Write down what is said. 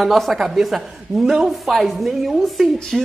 Na nossa cabeça não faz nenhum sentido.